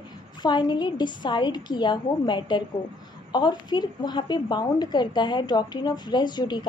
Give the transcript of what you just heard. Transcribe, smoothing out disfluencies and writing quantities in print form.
Finally decide किया हो matter को, और फिर वहाँ पे बाउंड करता है doctrine of race.